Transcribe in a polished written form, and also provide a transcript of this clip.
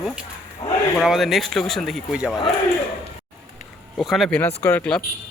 এখন আমাদের next location দেখি কই যাওয়া যায়। ওখানে venous square club.